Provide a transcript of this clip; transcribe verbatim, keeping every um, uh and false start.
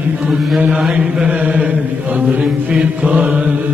كل العباد أضرم في قلبي.